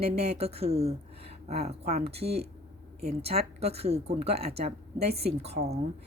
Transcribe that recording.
แน่ๆก็คือ ความที่ เห็นชัดก็คือคุณก็อาจจะได้สิ่งของ